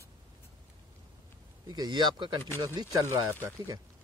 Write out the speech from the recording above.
ठीक है, ये आपका कंटिन्यूसली चल रहा है आपका, ठीक है।